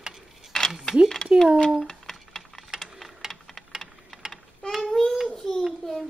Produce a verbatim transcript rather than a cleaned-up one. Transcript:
Ezekiel.